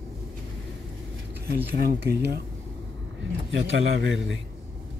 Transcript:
El tranque ya. Ya está la verde.